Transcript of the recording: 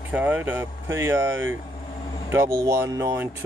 Code, a PO1192.